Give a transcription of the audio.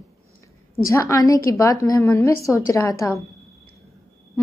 झा आने की बात वह मन में सोच रहा था।